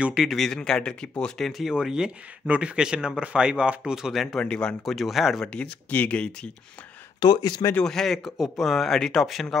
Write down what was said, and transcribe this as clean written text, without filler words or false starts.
UT division cadre की पोस्टें थी और ये notification number 5 of 2021 को जो है एडवर्टीज़ की गई थी। तो इसमें जो है एक एडिट ऑप्शन का।